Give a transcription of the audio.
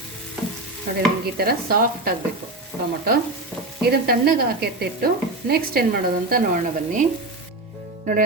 ನೋಡಿ, ನಮ್ಗೆ ಈ ಥರ ಸಾಫ್ಟ್ ಆಗಬೇಕು ಟೊಮೊಟೊ. ಇದನ್ನು ತಣ್ಣಗೆ ಹಾಕಿ ಎತ್ತಿಟ್ಟು ನೆಕ್ಸ್ಟ್ ಏನು ಮಾಡೋದು ಅಂತ ನೋಡೋಣ ಬನ್ನಿ. ನೋಡಿ.